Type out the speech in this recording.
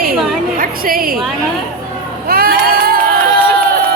Akshay.